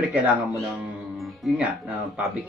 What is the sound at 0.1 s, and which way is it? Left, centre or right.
Speech, centre.